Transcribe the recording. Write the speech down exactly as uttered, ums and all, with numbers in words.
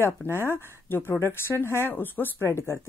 अपना जो प्रोडक्शन है उसको स्प्रेड करते।